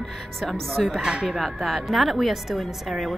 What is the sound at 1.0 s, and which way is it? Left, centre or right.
Speech, centre.